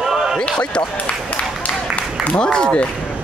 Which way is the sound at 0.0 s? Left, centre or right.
Centre.